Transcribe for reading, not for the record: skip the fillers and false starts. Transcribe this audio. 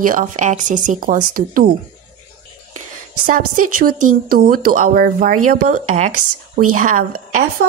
Of x is equals to 2. Substituting 2 to our variable x, we have f